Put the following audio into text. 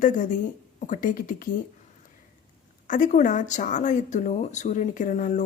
గది, ఒకటే కిటికీ, అది కూడా చాలా ఎత్తులో సూర్యుని కిరణాల్లో.